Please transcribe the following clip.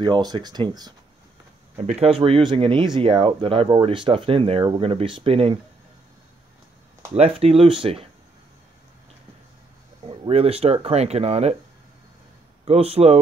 The all sixteenths. And because we're using an easy out that I've already stuffed in there, we're going to be spinning lefty-loosey. We really start cranking on it. Go slow.